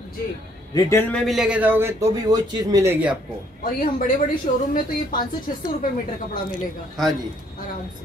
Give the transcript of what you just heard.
जी। Retail में भी लेके जाओगे तो भी वो चीज मिलेगी आपको। और ये हम बड़े बड़े शोरूम में तो ये 500-600 रुपए मीटर कपड़ा मिलेगा। हाँ जी, आराम से।